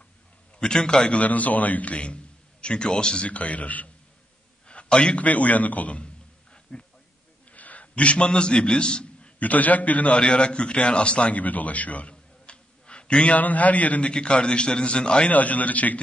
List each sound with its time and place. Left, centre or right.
0.6 s a man's voice: centre
1.1 s a man's voice: left
3.3 s a man's voice: left
6.7 s speech: centre
7.5 s a man's voice: left
9.4 s a man's voice: left
15.3 s a man's voice: left